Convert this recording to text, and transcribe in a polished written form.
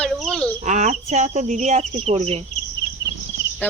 আচ্ছা, তো দিদি আজকে করবে। তা।